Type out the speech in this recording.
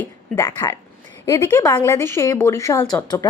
দেখার। এদিকে বাংলাদেশে বরিশাল, চট্টগ্রাম।